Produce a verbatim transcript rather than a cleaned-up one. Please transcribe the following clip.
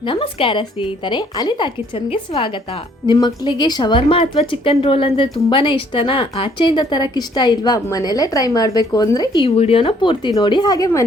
ನಮಸ್ಕಾರ ಸ್ನೇಹಿತರೆ, ಅನಿತಾ ಕಿಚನ್ಗೆ ಸ್ವಾಗತ. ನಿಮ್ಮ ಮಕ್ಕಳಿಗೆ ಶವರ್ಮಾ ಅಥವಾ ಚಿಕನ್ ರೋಲ್ ಅಂದ್ರೆ ತುಂಬಾನೇ ಇಷ್ಟನಾ? ಆಚೆಯಿಂದ ತರಕ್ ಇಷ್ಟ ಇಲ್ವಾ? ಮನೇಲೇ ಟ್ರೈ ಮಾಡಬೇಕು ಅಂದ್ರೆ ಈ ವಿಡಿಯೋನ ಪೂರ್ತಿ ನೋಡಿ. ಹಾಗೆ.